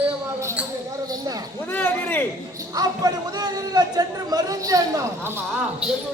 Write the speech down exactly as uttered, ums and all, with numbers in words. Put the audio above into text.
உதயமாகக்கூடிய நேரம் என்ன? உதயகிரி. அப்படி உதயகிரியில சென்று மறைந்தேன். ஆமா.